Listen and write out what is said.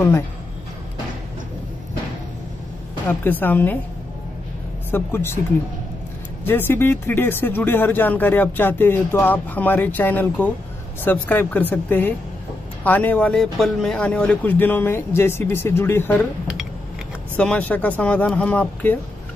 खोलना है। आपके सामने सब कुछ सीखने। JCB 3DX से जुड़ी हर जानकारी आप चाहते हैं तो आप हमारे चैनल को सब्सक्राइब कर सकते हैं। आने वाले पल में, आने वाले कुछ दिनों में JCB से जुड़ी हर समस्या का समाधान हम आपके।